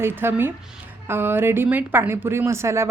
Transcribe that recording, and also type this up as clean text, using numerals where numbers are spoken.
इथं मी रेडीमेड पाणीपुरी मसाला.